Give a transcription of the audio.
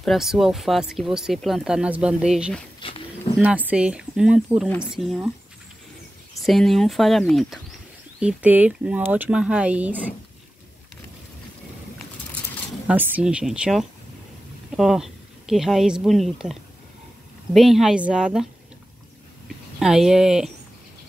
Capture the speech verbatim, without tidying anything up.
Para sua alface que você plantar nas bandejas, nascer uma por uma assim, ó, sem nenhum falhamento. E ter uma ótima raiz assim, gente, ó. Ó, que raiz bonita, bem enraizada. Aí é.